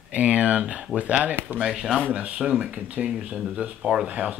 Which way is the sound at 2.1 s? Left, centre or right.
Right.